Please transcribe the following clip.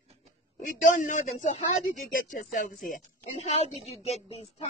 We don't know them. So how did you get yourselves here? And how did you get these?